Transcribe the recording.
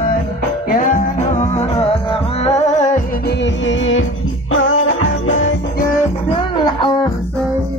Ya Nurul Aini, marhaban Jaddal Husaini.